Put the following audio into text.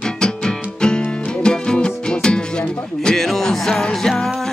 Ain't no sunshine.